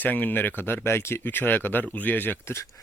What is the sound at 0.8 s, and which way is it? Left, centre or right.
Speech, left.